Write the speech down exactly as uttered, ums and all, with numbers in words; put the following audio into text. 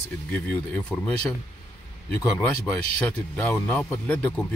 It give you the information. You can rush by shut it down now, but let the computer.